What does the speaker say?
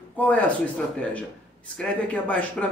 Qual é a sua estratégia? Escreve aqui abaixo para